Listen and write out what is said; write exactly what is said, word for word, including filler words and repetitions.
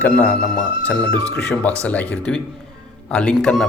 ಲಿಂಕನ್ನು ನಮ್ಮ channel description ಬಾಕ್ಸಲ್ಲಿ ಹಾಕಿರ್ತೀವಿ. ಆ ಲಿಂಕನ್ನು.